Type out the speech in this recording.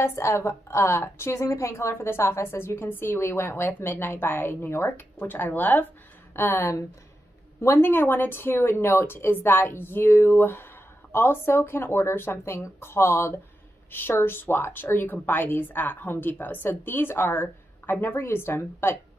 Of choosing the paint color for this office, as you can see, we went with Midnight by New York, which I love. One thing I wanted to note is that you also can order something called SureSwatch, or you can buy these at Home Depot. So these are, I've never used them, but